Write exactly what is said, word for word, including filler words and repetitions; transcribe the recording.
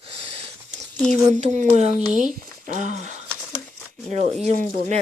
이 원통 모양이 아, 이 정도면.